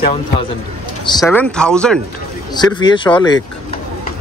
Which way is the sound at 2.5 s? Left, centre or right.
Centre.